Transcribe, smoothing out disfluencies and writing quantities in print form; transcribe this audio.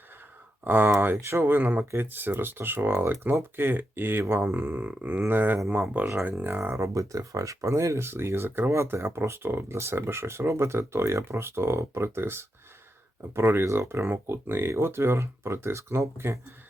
А якщо ви на макетці розташували кнопки і вам нема бажання робити фальш-панель, їх закривати, а просто для себе щось робите, то я просто притис, прорізав прямокутний отвір, притис кнопки.